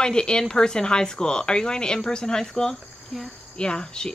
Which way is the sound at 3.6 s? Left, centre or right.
Centre.